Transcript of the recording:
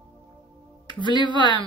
Вливаем.